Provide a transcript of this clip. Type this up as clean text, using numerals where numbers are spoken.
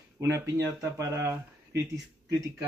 Una piñata para criticar.